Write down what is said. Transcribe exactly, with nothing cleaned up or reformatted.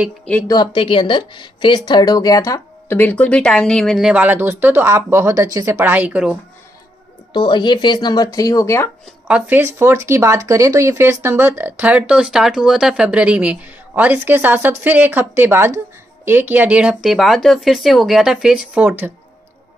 एक, एक दो हफ्ते के अंदर फेज थर्ड हो गया था। तो बिल्कुल भी टाइम नहीं मिलने वाला दोस्तों, तो आप बहुत अच्छे से पढ़ाई करो। तो ये phase number three हो गया। और फेज फोर्थ की बात करें तो ये phase number third तो स्टार्ट हुआ था फरवरी में, और इसके साथ साथ फिर एक हफ्ते बाद, एक या डेढ़ हफ्ते बाद फिर से हो गया था फेज फोर्थ।